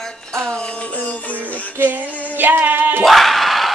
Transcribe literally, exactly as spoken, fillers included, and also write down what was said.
All over again. Yeah! Wow!